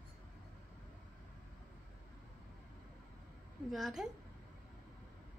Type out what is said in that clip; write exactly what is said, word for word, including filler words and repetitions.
You got it?